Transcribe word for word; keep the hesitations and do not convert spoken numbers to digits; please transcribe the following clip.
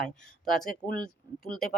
তো আজকে কুল তুলতে।